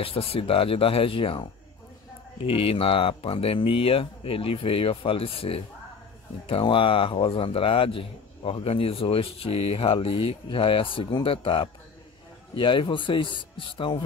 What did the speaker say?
Esta cidade da região. E na pandemia ele veio a falecer. Então a Rosa Andrade organizou este rally, já é a segunda etapa. E aí vocês estão